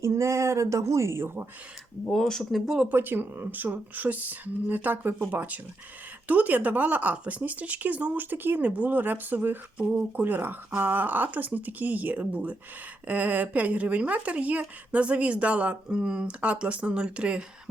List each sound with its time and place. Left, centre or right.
0.0 s speech: right
2.0 s speech: centre
2.9 s speech: right